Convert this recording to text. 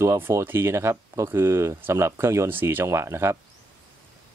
ตัว 4T นะครับก็คือสำหรับเครื่องยนต์ 4 จังหวะนะครับ